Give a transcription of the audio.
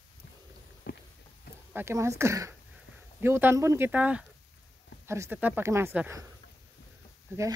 Pakai masker. Di hutan pun kita harus tetap pakai masker. Oke.